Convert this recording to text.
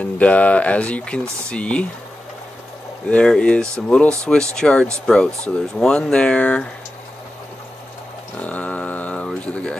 And as you can see, there is some little Swiss chard sprouts. So there's one there. Where's the other guy?